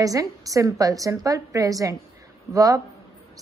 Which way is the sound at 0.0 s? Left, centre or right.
Right.